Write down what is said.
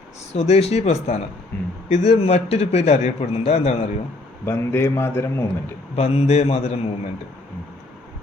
സ്വദേശി പ്രസ്ഥാനം ഇത് മറ്റൊരു പേരിൽ അറിയപ്പെടുന്നുണ്ട്. എന്താണെന്നറിയോ? Vande Mataram movement. Vande Mataram movement.